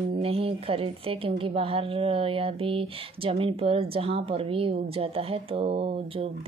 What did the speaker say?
नहीं खरीदते, क्योंकि बाहर या भी ज़मीन पर जहाँ पर भी उग जाता है। तो जो।